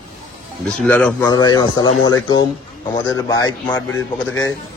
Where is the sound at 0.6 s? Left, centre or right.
Centre.